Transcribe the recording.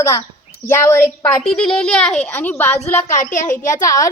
बघा, यावर एक पाटी दिलेली आहे आणि बाजूला काटे आहेत. याचा अर्थ.